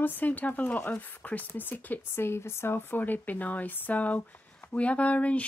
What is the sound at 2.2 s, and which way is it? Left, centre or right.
Speech, left.